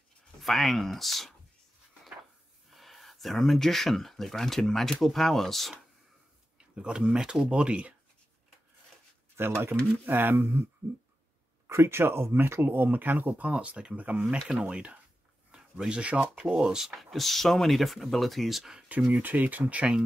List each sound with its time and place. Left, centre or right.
0.4 s speech: centre
2.7 s speech: centre
6.7 s speech: centre
9.4 s speech: right
10.0 s speech: right
11.6 s speech: right
13.3 s speech: right
14.3 s speech: centre
15.5 s a sound: centre
16.0 s speech: right
16.5 s speech: centre
19.1 s speech: right